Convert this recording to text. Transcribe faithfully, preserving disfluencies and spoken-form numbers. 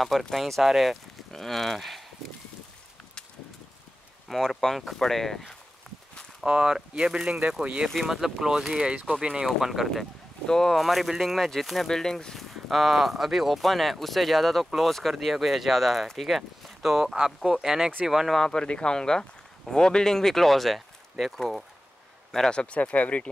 पर कई सारे मोर पंख पड़े हैं। और ये बिल्डिंग देखो, ये भी मतलब क्लोज ही है, इसको भी नहीं ओपन करते। तो हमारी बिल्डिंग में जितने बिल्डिंग्स अभी ओपन है उससे ज़्यादा तो क्लोज कर दिए गए ज़्यादा है, ठीक है। तो आपको N x one वहाँ पर दिखाऊंगा, वो बिल्डिंग भी क्लोज है। देखो मेरा सबसे फेवरेट।